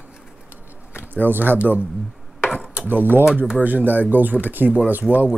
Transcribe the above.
They also have the larger version that goes with the keyboard as well,